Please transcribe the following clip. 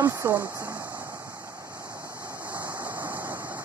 Солнца.